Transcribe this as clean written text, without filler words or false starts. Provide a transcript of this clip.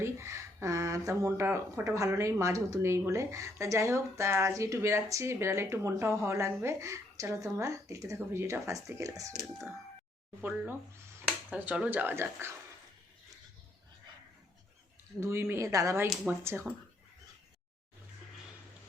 তা মনটা খুব একটা ভালো নেই, মা যেহেতু নেই বলে। তা যাই হোক, তা আজকে একটু বেরাচ্ছি, বেরালে একটু মনটাও ভালো লাগবে। চলো তোমরা দেখতে থাকো ভিডিওটা ফার্স্ট থেকে লাস্ট পর্যন্ত। পড়লো, তাহলে চলো যাওয়া যাক। দুই মেয়ে, দাদাভাই ঘুমাচ্ছে এখন।